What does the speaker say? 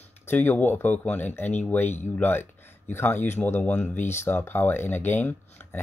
To your water Pokemon in any way you like. You can't use more than one V-Star power in a game, and it